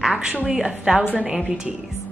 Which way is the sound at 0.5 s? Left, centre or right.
Centre.